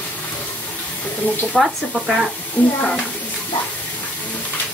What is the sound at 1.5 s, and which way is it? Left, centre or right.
Speech, centre.